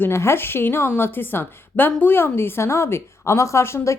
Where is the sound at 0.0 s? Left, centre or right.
Left.